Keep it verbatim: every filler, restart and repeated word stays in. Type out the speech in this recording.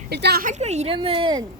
일단 학교 이름은.